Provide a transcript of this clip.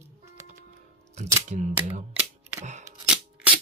안 뜯기는데요.